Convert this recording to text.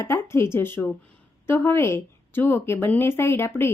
થઈ જશો. તો હવે જુઓ કે બંને સાઈડ આપણી.